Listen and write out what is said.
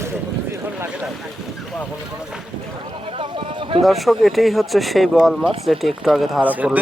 দর্শক, এটাই হচ্ছে সেই বোয়াল মাছ যেটি একটু আগে ধরা পড়ল।